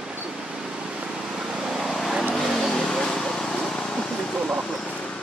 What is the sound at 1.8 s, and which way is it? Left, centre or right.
Vehicle, centre.